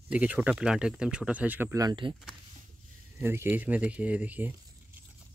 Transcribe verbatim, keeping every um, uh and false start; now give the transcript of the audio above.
देखिए छोटा प्लांट है, एकदम छोटा साइज का प्लांट है। ये देखिए इसमें देखिए, ये देखिए।